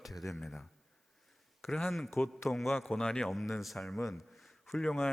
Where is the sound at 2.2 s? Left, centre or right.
Left.